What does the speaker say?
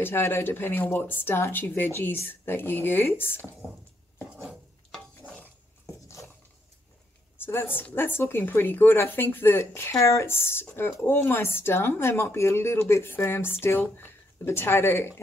Potato, depending on what starchy veggies that you use. So that's looking pretty good. I think the carrots are almost done. They might be a little bit firm still. The potato